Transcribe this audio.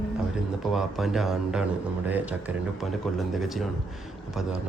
അവരിന്നിപ്പോൾ വാപ്പാന്റെ ആണ്ടാണ്, നമ്മുടെ ചക്കരന്റെ ഉപ്പാന്റെ കൊല്ലം തികച്ചിലാണ്. അപ്പോൾ അത് കാരണം.